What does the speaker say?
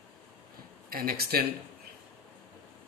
and extend.